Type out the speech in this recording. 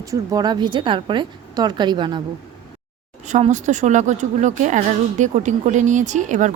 কচুর বড়া ভেজে তারপরে তরকারি বানাবো। সমস্ত শোলা কচুগুলোকে অ্যারারুট দিয়ে কোটিং করে নিয়েছি। এবার।